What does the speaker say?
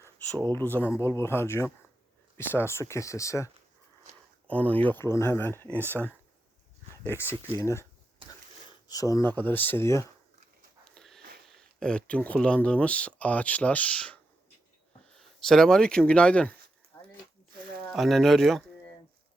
Su olduğu zaman bol bol harcıyorum. Bir saat su kesilse onun yokluğunu hemen insan eksikliğini sonuna kadar hissediyor. Evet, dün kullandığımız ağaçlar. Selamünaleyküm, günaydın. Aleykümselam. Anne ne örüyor?